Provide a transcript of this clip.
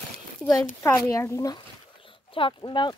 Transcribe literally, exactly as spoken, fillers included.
You guys probably already know what I'm talking about.